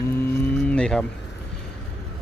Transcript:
นี่ครับ